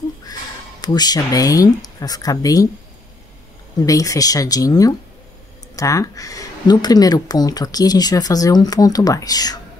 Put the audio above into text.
Puxa bem, pra ficar bem, bem fechadinho, tá? No primeiro ponto aqui, a gente vai fazer um ponto baixo.